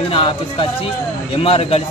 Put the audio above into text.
ఆఫీస్కి వచ్చి ఎంఆర్ కలిసి.